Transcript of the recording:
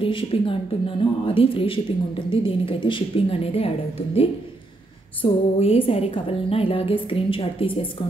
Free shipping అంటున్నాను, అది free shipping ఉంటుంది. దీనికైతే షిప్పింగ్ అనేది యాడ్ అవుతుంది. సో ఏ శారీ కావాలన్నా ఇలాగే స్క్రీన్ షాట్ తీసేసుకోండి.